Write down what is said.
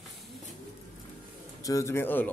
就是这边2楼。